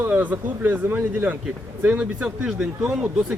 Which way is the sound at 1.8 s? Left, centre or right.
Centre.